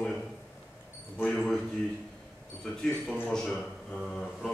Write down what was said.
Бойових дій. Тобто ті, хто може.